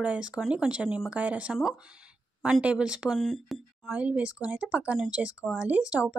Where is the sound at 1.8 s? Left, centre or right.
Centre.